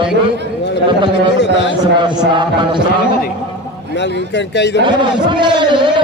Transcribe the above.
నాలుగు ఇంకా ఇంకా ఐదు.